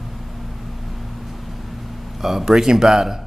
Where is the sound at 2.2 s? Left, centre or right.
Centre.